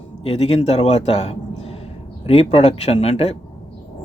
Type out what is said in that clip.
ఎదిగిన తర్వాత రీప్రొడక్షన్ అంటే.